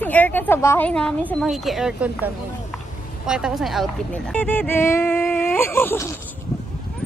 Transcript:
Yung aircon sa bahay namin, sa makiki-aircon kami. Pakita ko sa outfit nila.